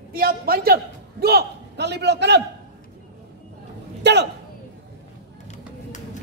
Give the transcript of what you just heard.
Tiap banjar, dua kali belok kanan. Jalan.